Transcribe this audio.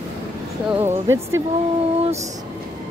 So, vegetables.